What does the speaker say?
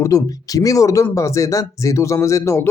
Vurdum. Kimi vurdum? Bak Zeyd'den. Zeyd o zaman Zeyd ne oldu?